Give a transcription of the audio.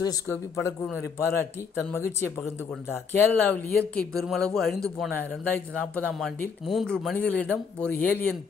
சுரேஷ் கோபி படக்குழுவினரை பாராட்டி தன் மகிழ்ச்சியை பகிர்ந்து கொண்டார். கேரளாவில் இயற்கை பெருமளவு அழிந்து போன 2040ஆம் ஆண்டில் 3 மனிதர்களிடம் ஒரு ஏலியன்